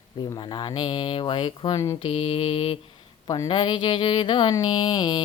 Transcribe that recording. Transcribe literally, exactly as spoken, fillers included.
विमानाने वैकुंठी. पंढरी जेजुरी दोन्ही.